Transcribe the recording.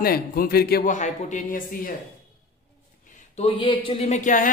घूम फिर के वो हाइपोटेनियस ही है। तो ये एक्चुअली में क्या है?